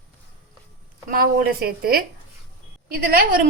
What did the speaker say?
மாவோடு சேர்த்து இதில் ஒரு